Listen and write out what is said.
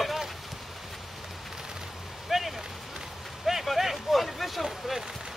Περίμενε.